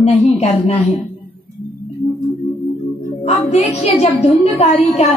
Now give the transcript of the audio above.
नहीं करना है। अब देखिए, जब धुंधकारी का